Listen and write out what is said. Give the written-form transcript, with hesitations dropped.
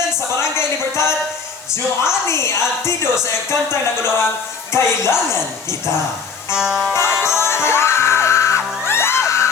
Sa Barangay Libertad, Joanny Antido sa iyang kantang naguluhang Kailangan Kita.